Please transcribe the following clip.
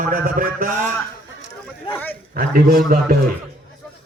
मारण्याचा प्रयत्न आणि निघून जातोय.